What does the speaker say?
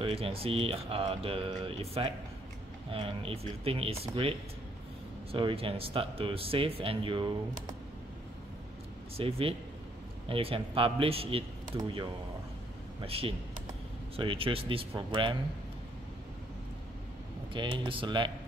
So you can see the effect, and if you think it's great, so you can start to save, and you save it, and you can publish it to your machine. So you choose this program, okay, you select.